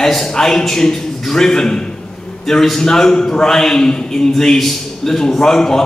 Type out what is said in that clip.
As agent driven. There is no brain in these little robots.